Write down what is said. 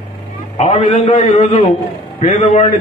ఆ విధంగా ఈరోజు పేదవాడిని.